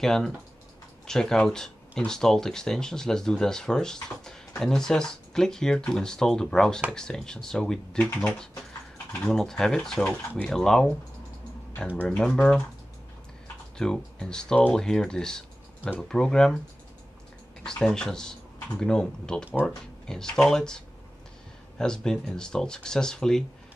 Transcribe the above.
Can check out installed extensions. Let's do this first. And it says click here to install the browser extension. So we do not have it, so we allow and remember to install here this little program, extensionsgnome.org. Install it. Has been installed successfully.